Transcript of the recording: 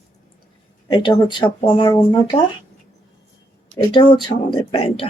এটা হচ্ছে আপু আমার ওড়নাটা, এটা হচ্ছে আমাদের প্যান্টটা।